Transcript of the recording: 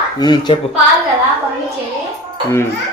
చెప్పు. పాలు కదా పంపించేది.